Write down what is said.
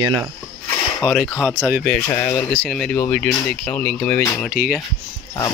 है ना। और एक हादसा भी पेश आया, अगर किसी ने मेरी वो वीडियो नहीं देखी, लिंक में भेजूँगा, ठीक है। आप।